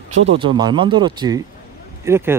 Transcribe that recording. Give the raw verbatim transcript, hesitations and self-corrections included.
저도 저 말만 들었지 이렇게.